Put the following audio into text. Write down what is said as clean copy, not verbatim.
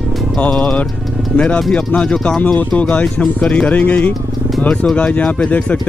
और मेरा भी अपना जो काम है वो तो गाइज हम करेंगे ही। और सो गाइज यहाँ पे देख सकते।